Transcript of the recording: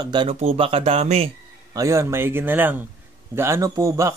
Gaano po ba kadami? Ayun, maigi na lang. Gaano po ba